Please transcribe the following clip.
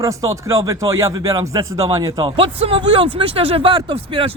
Prosto od krowy, to ja wybieram zdecydowanie to. Podsumowując, myślę, że warto wspierać.